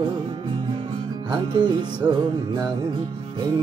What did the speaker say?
함께 있어 나는.